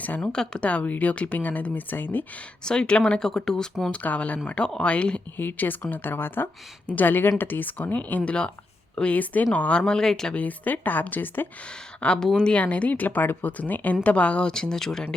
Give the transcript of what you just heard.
కాకపోతే ఆ video clipping అనేది మిస్ అయింది. సో ఇట్లా మనకు ఒక 2 స్పూన్స్ కావాలన్నమాట. ఆయిల్ హీట్ చేసుకున్న తర్వాత జలిగంట తీసుకొని ఇందులో వేస్తే, నార్మల్గా ఇట్లా వేస్తే, ట్యాప్ చేస్తే ఆ బూందీ అనేది ఇట్లా పడిపోతుంది. ఎంత బాగా వచ్చిందో చూడండి.